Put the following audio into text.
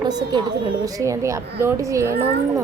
ഫോട്ടോസൊക്കെ എടുത്തിട്ടുണ്ട്. പക്ഷേ അത് അപ്ലോഡ് ചെയ്യണമെന്ന്.